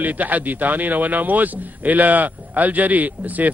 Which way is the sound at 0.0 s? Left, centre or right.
Right.